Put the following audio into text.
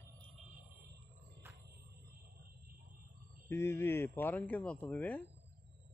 ఇది పోరం కింద వస్తుంది ఇది.